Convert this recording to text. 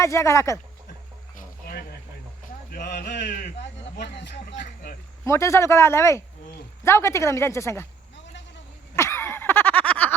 माझ्या घराकडं. मोटर चालू करा आला बाई. जाऊ का तिकडं मी त्यांच्या संग?